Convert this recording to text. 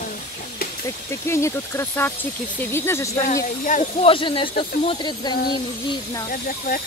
Такие они тут красавчики все. Видно же, что они ухоженные, что смотрят за ними, видно. Я для своих.